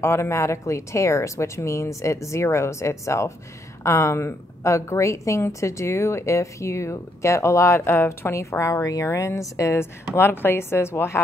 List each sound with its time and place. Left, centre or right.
0.0 s a woman's voice: left